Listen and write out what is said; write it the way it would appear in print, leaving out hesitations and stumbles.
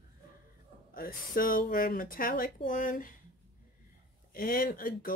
A silver metallic one, and a